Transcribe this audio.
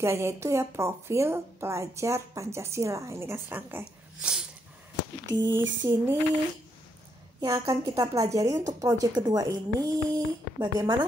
Tiganya itu ya profil pelajar Pancasila. Ini kan serangkai. Di sini yang akan kita pelajari untuk proyek kedua ini bagaimana